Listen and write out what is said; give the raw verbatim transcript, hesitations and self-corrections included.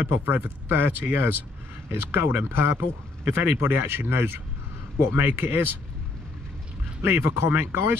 For over thirty years. It's gold and purple. If anybody actually knows what make it is, leave a comment, guys.